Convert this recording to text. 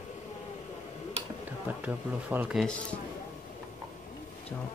Dapat 20 volt guys. Coba.